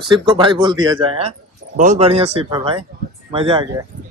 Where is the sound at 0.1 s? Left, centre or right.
Centre.